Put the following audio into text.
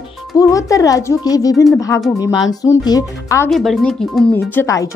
पूर्वोत्तर राज्यों के विभिन्न भागों में मानसून के आगे बढ़ने की उम्मीद जताई।